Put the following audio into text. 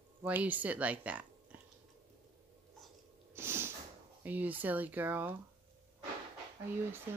Why you sit like that? Are you a silly girl? Are you a silly